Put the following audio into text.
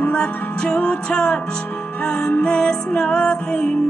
Left to touch, and there's nothing.